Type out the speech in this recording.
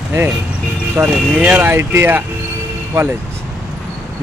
Sorry, near ITI college.